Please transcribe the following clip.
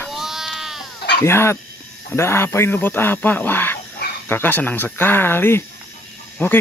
Lihat, ada apa ini, robot apa? Wah, kakak senang sekali. Oke.